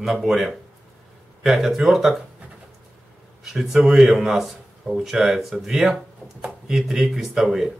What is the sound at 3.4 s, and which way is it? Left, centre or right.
Speech, centre.